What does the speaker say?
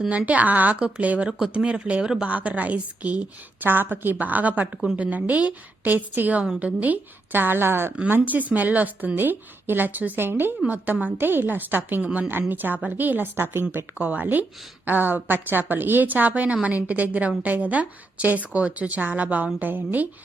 అంటే ఆ ఆకు ఫ్లేవరు, కొత్తిమీర ఫ్లేవర్ బాగా రైస్కి, చేపకి బాగా పట్టుకుంటుందండి. టేస్టీగా ఉంటుంది, చాలా మంచి స్మెల్ వస్తుంది. ఇలా చూసేయండి, మొత్తం అంతే. ఇలా స్టఫింగ్ అన్ని చేపలకి ఇలా స్టఫింగ్ పెట్టుకోవాలి. పచ్చి చేపలు, ఏ చేప అయినా మన ఇంటి దగ్గర ఉంటాయి కదా, చేసుకోవచ్చు, చాలా బాగుంటాయండి.